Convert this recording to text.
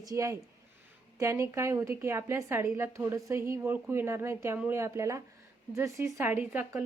आहे. त्याने काय होते की आपल्या साडीला थोडंसंही ओळखू येणार नाही, त्यामुळे आपल्याला जशी साडीचा कलर.